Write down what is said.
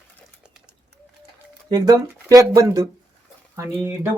एकदम पॅक बंद आणि डबल.